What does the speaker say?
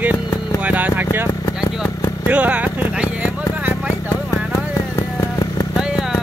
Ngoài đời thật chưa? Dạ chưa. Chưa hả? Tại vì em mới có hai mấy tuổi mà nói tới.